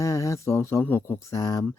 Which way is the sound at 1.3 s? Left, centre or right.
Left.